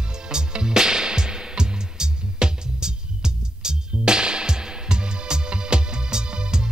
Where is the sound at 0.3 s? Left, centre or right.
Right.